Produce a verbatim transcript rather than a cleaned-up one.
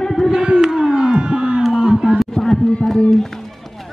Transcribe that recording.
Pribadi, ah, salah tadi pasti tadi.